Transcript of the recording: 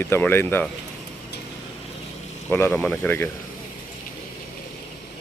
ಇದ್ದ ಮಳೆಯಿಂದ ಕೋಲಾರಮ್ಮನ ಕೆರೆಗೆ.